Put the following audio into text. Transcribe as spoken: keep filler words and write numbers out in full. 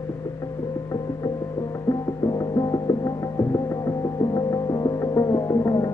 (no speech)